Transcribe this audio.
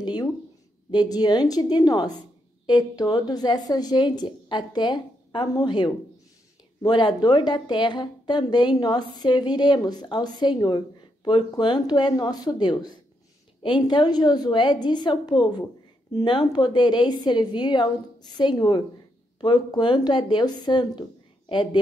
De diante de nós, e toda essa gente, até amorreu, morador da terra, também nós serviremos ao Senhor, porquanto é nosso Deus. Então Josué disse ao povo: Não podereis servir ao Senhor, porquanto é Deus santo, é